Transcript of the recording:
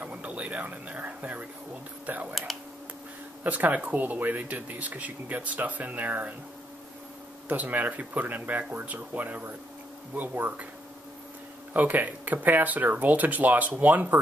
That one to lay down in there. There we go. We'll do it that way. That's kind of cool the way they did these, because you can get stuff in there and it doesn't matter if you put it in backwards or whatever, it will work. Okay, capacitor, voltage loss 1%.